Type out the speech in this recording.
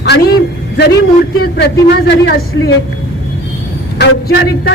आणि जरी मूर्ती, प्रतिमा जरी असली, एक औपचारिकता.